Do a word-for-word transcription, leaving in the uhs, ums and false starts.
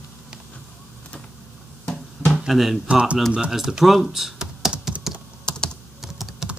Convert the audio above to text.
And then part number as the prompt.